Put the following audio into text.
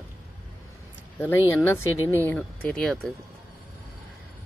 இதெல்லாம் என்ன செடின்னு தெரியாது.